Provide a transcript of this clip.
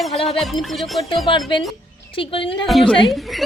ভালোভাবে আপনি পুজো করতেও পারবেন। ঠিক বলেন ঠাকুরমশাই?